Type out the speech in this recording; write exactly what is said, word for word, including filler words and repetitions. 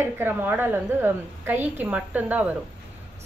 இருக்கிற மாடல் வந்து கைக்கு மட்டும்தான் வரும்.